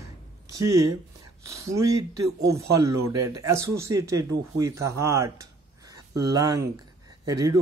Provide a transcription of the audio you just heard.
Ki fluid overloaded associated with heart, lung.